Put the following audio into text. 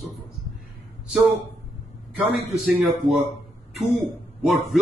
So forth. So, coming to Singapore, to what will